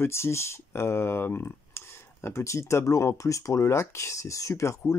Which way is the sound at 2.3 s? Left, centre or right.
Left.